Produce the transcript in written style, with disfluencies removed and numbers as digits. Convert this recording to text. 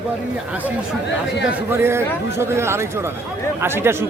সুপারি 80টা সুপারি 200 থেকে 250 টাকা। 80টা।